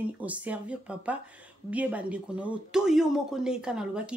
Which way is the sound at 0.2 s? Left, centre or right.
Centre.